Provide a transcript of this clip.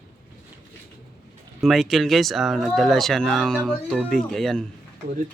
Michael guys, nagdala siya ng tubig. Ayan.